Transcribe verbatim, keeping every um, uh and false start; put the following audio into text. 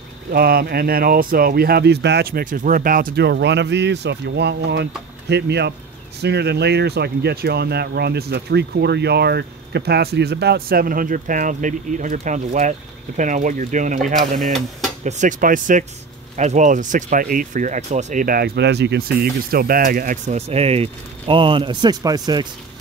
Um, and then also we have these batch mixers. We're about to do a run of these, so if you want one, hit me up sooner than later so I can get you on that run. This is a three quarter yard. Capacity is about seven hundred pounds, maybe eight hundred pounds of wet, depending on what you're doing. And we have them in the six by six as well as a six by eight for your X L S A bags. But as you can see, you can still bag an X L S A on a six by six.